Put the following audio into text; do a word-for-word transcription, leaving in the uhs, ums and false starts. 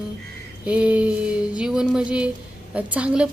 हे जीवन म्हणजे चांगलं.